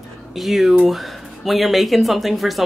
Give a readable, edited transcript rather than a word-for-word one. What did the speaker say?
When you're making something for